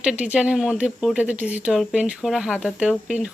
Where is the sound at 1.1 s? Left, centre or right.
Right.